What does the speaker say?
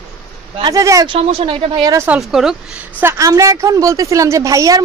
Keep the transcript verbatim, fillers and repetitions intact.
আচ্ছা যাই হোক, সমস্যা নয়, এটা ভাইয়ারা সলভ করুক। সো আমরা এখন বলতেছিলাম যে ভাইয়ার।